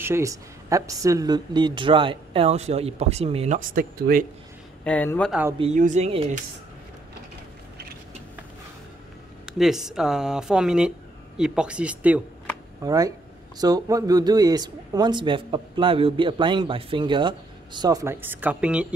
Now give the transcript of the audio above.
Sure it's absolutely dry, else your epoxy may not stick to it. And what I'll be using is this 4-minute EpoxySteel. Alright, so what we'll do is, once we have applied, we'll be applying by finger, sort of like sculpting it.